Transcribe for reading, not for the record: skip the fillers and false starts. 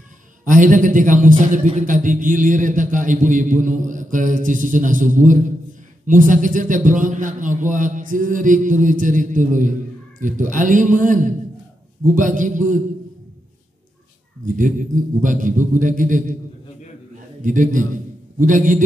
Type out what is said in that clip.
Akhirnya ketika Musa nepikeun ka digilir eta ka ibu-ibu nu ke Cisusuna subur, Musa kecil teh berontak ngagoak ceurik tuluy ceurik tuluy gitu. Alimeun gubag gibeg gideg gubag gibeg gudag gideg gidegnya gudag gideg.